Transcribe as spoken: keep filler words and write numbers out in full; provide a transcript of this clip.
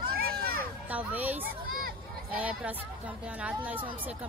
Talvez, é, próximo campeonato nós vamos ser campeões.